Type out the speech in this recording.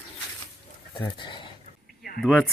Так.